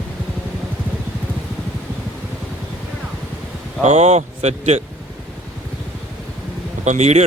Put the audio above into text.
ഓ set. അപ്പം video.